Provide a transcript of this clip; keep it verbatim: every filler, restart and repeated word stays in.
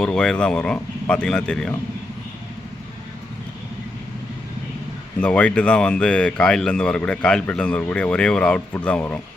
ஒரு ஒயர் தான் வரும், பார்த்தீங்கன்னா தெரியும். இந்த ஒயிட்டு தான் வந்து காயிலேருந்து வரக்கூடிய, காயில் பிளேட்லேருந்து வரக்கூடிய ஒரே ஒரு அவுட்புட் தான் வரும்.